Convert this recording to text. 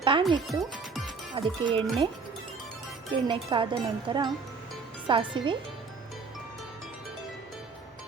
PAN ಇಟ್ಟು ಅದಕ್ಕೆ ಎಣ್ಣೆ ಕಾದ ನಂತರ ಸಾಸಿವೆ.